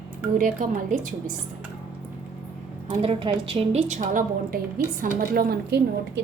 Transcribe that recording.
ఊరాక మళ్ళీ చూపిస్తాను. అందరూ ట్రై చేయండి, చాలా బాగుంటాయి ఇవి. సమ్మర్లో మనకి నోటికి.